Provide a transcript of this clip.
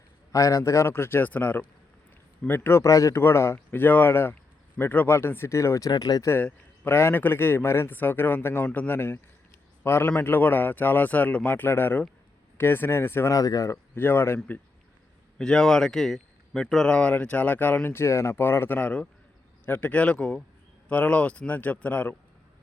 ఆయన ఎంతగానో కృషి చేస్తున్నారు. మెట్రో ప్రాజెక్టు కూడా విజయవాడ మెట్రోపాలిటన్ సిటీలో వచ్చినట్లయితే ప్రయాణికులకి మరింత సౌకర్యవంతంగా ఉంటుందని పార్లమెంట్లో కూడా చాలాసార్లు మాట్లాడారు కేశినేని శివనాథ్ గారు, విజయవాడ ఎంపీ. విజయవాడకి మెట్రో రావాలని చాలా కాలం నుంచి ఆయన పోరాడుతున్నారు. ఎట్టకేలకు త్వరలో వస్తుందని చెప్తున్నారు.